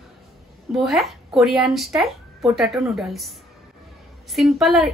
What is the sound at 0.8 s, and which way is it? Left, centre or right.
A woman's voice, centre.